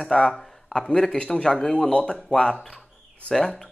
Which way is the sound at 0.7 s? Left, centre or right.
Centre.